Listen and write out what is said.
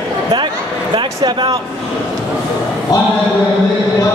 Back step out.